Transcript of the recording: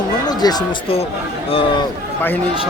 অন্যান্য যে সমস্ত বাহিনীর।